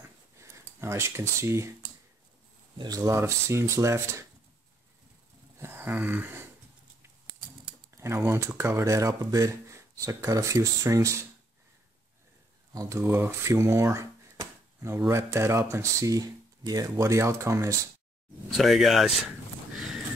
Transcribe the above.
Now, as you can see, there's a lot of seams left, and I want to cover that up a bit, so I cut a few strings. I'll do a few more and I'll wrap that up and see what the outcome is. So hey guys,